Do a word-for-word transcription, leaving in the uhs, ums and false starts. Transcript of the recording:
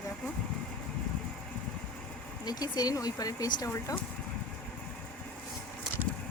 দেখো, দেখি সেরিন, ওই পারের পেজটা উল্টাও।